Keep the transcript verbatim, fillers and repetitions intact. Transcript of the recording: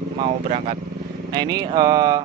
mau berangkat. Nah, ini eh,